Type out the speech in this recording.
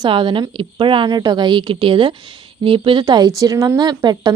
സാധനം ഇപ്പോഴാണ് കേട്ടോ കയ്യിൽ കിട്ടിയത്. ഇനിയിപ്പോൾ ഇത് തയ്ച്ചിടണമെന്ന് പെട്ടെന്ന്.